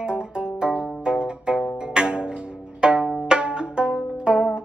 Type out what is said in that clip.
(no speech)